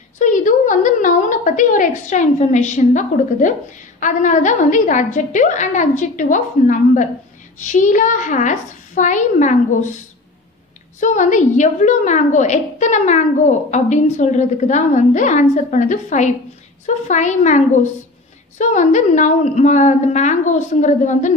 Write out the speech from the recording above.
So இதுவும் வந்து நவுனை பற்றி ஒரு எக்ஸ்ட்ரா இன்ஃபர்மேஷன் தான் கொடுக்குது. அதனால தான் வந்து இது adjective and adjective of number. Sheela has 5 mangoes. So வந்து எவ்வளோ மேங்கோ, எத்தனை மேங்கோ அப்படின்னு சொல்கிறதுக்கு தான் வந்து ஆன்சர் பண்ணுது 5. So 5 mangoes. So வந்து நவுன், இந்த மேங்கோஸுங்கிறது வந்து.